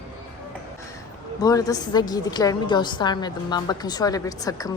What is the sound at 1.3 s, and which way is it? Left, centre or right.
Speech, centre.